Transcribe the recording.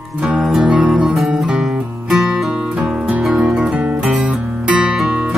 (no speech)